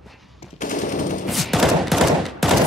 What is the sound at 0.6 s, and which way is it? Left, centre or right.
Machine gun, left.